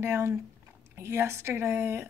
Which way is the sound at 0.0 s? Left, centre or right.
Right.